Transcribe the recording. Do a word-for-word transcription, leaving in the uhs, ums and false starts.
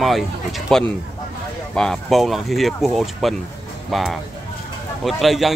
ហើយឆ្ពិនបាទពងឡើងហៀពោះអូឆ្ពិនបាទអូត្រីយ៉ាង។